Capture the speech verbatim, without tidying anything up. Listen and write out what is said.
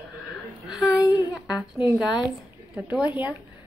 Hi, afternoon guys, Doctor Wa here.